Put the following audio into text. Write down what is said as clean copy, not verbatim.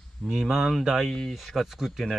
2万台しか作ってな